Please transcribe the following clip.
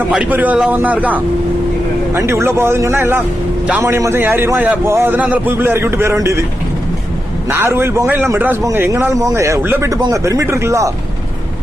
படிப்பறிவு இல்லாம தான் இருக்கான். வண்டி உள்ள போகாதுன்னு சொன்னா எல்லாம் சாமானிய மனுஷன் ஏறிடுவான். போகாதுன்னா அந்த புதுக்குள்ள இறக்கி விட்டு போயிட வேண்டியது. நாகர்கோயில் போங்க, இல்ல மெட்ராஸ் போங்க, எங்கனாலும் போங்க, உள்ள போயிட்டு போங்க, பெர்மிட் இருக்குல்ல.